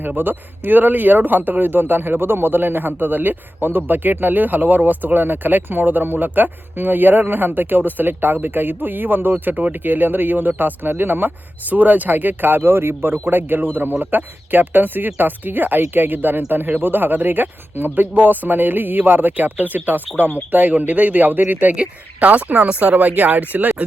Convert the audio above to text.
ಹೇಳ್ಬೋದು. ಇದರಲ್ಲಿ ಎರಡು ಹಂತಗಳಿದ್ದು ಅಂತ ಹೇಳ್ಬೋದು. ಮೊದಲನೇ ಹಂತದಲ್ಲಿ ಒಂದು ಬಕೆಟ್ನಲ್ಲಿ ಹಲವಾರು ವಸ್ತುಗಳನ್ನು ಕಲೆಕ್ಟ್ ಮಾಡೋದರ ಮೂಲಕ ಎರಡನೇ ಹಂತಕ್ಕೆ ಅವರು ಸೆಲೆಕ್ಟ್ ಆಗಬೇಕಾಗಿತ್ತು. ಈ ಒಂದು ಚಟುವಟಿಕೆಯಲ್ಲಿ, ಅಂದರೆ ಈ ಒಂದು ಟಾಸ್ಕ್ನಲ್ಲಿ ನಮ್ಮ ಸೂರಜ್ ಹಾಗೆ ಕಾವ್ಯ ಅವರು ಇಬ್ಬರು ಕೂಡ ಗೆಲ್ಲುವುದರ ಮೂಲಕ ಕ್ಯಾಪ್ಟನ್ಸಿ ಟಾಸ್ಕಿಗೆ ಆಯ್ಕೆಯಾಗಿದ್ದಾರೆ ಅಂತ ಹೇಳ್ಬೋದು. ಹಾಗಾದ್ರೆ ಈಗ ಬಿಗ್ ಬಾಸ್ ಮನೆಯಲ್ಲಿ ಈ ವಾರದ ಕ್ಯಾಪ್ಟನ್ಸಿ ಟಾಸ್ಕ್ ಕೂಡ ಮುಕ್ತಾಯಗೊಂಡಿದೆ. ಇದು ಯಾವುದೇ ರೀತಿಯಾಗಿ ಟಾಸ್ಕ್ನ ಅನುಸಾರವಾಗಿ ಆಡಿಸಿಲ್ಲ.